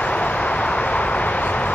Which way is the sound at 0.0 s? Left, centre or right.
Left.